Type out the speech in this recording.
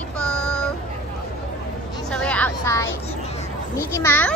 People. So we're outside. Mickey Mouse?